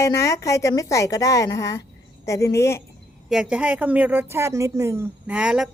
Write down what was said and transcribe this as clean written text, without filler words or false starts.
นะใครจะไม่ใส่ก็ได้นะคะ แต่ทีนี้อยากจะให้เขามีรสชาตินิดนึงนะแล้ว